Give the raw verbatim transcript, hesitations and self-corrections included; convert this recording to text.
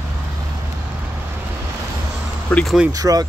Pretty clean truck.